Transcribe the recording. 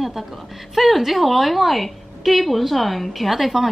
就得㗎啦，非常之好咯，因為基本上其他地方係。